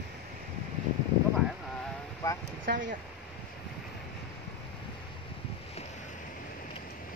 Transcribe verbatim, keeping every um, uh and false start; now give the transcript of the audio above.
Có phải không hả Quang? Chính xác đấy ạ.